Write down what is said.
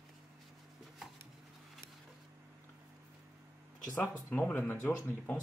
В часах установлен надежный японский.